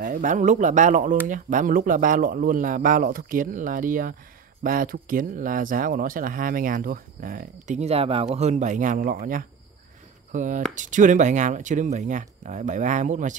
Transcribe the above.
Đấy, bán một lúc là 3 lọ luôn nhá. Bán một lúc là 3 lọ luôn, là 3 lọ thuốc kiến là đi 3 thuốc kiến là giá của nó sẽ là 20.000 thôi. Đấy, tính ra vào có hơn 7.000 một lọ nhá. Chưa đến 7.000, chưa đến 7.000. Đấy, 7321 mà.